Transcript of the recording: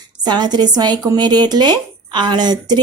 37માં 1 ઉમેરીએ એટલે 38.